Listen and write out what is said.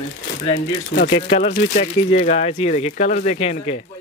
Branded suit. Okay, colours भी check कीजिएगा, ये देखिए कलर्स देखें इनके।